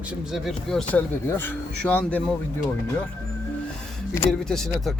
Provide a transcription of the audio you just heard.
Şimdi bize bir görsel veriyor. Şu an demo video oynuyor. Bir geri vitesine tak.